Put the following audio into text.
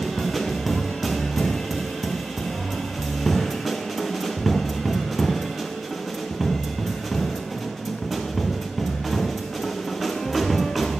(no speech)